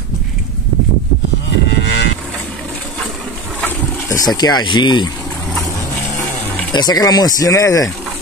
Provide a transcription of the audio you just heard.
Essa aqui é a Gi. Essa é aquela mansinha, né, Zé?